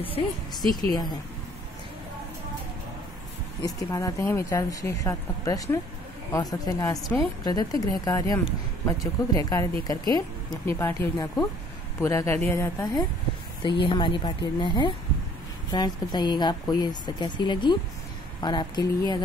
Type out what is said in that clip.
से सीख लिया है। इसके बाद आते हैं विचार विश्लेषणात्मक प्रश्न और सबसे लास्ट में प्रदत्त गृह कार्यम, बच्चों को गृह कार्य दे करके अपनी पाठ्य योजना को पूरा कर दिया जाता है। तो ये हमारी पाठ्य योजना है। फ्रेंड्स बताइएगा आपको ये कैसी लगी और आपके लिए अगर।